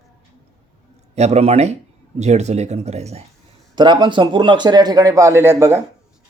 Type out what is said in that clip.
याप्रमाणे झेडचं लेखन करायचं आहे. तर आपण संपूर्ण अक्षर या ठिकाणी पाहिलेले आहेत बघा.